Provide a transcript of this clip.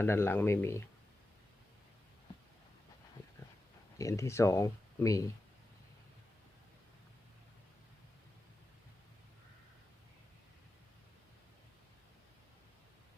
ด้านหลังไม่มี เหรียญที่สองมี